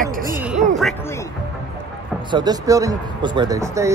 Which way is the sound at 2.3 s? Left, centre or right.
Centre.